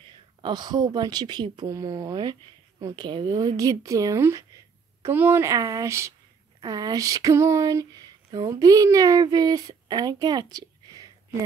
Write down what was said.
A whole bunch of people more. Okay, we'll get them. Come on, Ash. Ash, come on. Don't be nervous. I got you.